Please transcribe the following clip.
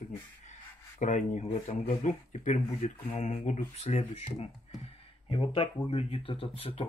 У них крайний в этом году. Теперь будет к Новому году, к следующему. И вот так выглядит этот цитрон.